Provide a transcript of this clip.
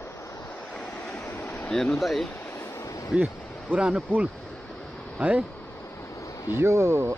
हेर्नु त है, यो पुरानो पुल है, यो।